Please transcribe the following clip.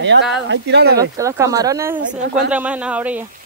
Ahí tirala, ve. Los camarones se encuentran más en las orillas.